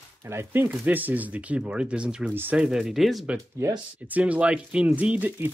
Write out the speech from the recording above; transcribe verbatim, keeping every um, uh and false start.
And I think this is the keyboard. It doesn't really say that it is, but yes, it seems like indeed it